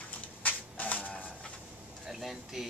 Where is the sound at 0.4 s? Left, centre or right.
Left.